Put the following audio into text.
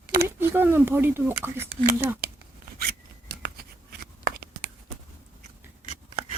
이거는 버리도록 하겠습니다.